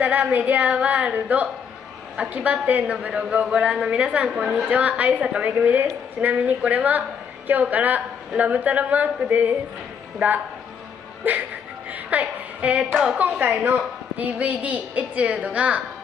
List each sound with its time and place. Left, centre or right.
0.0 s a woman's voice: right
4.6 s a woman's voice: right
13.5 s a woman's voice: right